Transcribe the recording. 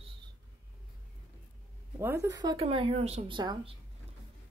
Why the fuck am I hearing some sounds?